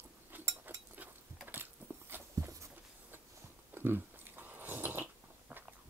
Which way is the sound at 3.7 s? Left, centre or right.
Right.